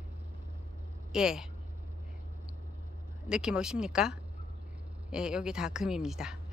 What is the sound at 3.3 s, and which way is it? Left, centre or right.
A woman's voice, centre.